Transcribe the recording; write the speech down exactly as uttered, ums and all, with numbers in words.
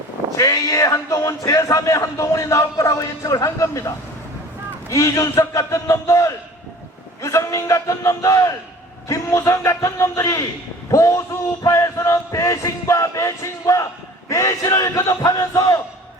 제이의 한동훈, 제삼의 한동훈이 나올 거라고 예측을 한 겁니다. 이준석 같은 놈들, 유승민 같은 놈들, 김무성 같은 놈들이 보수우파에서는 배신과 배신과 배신을 거듭하면서.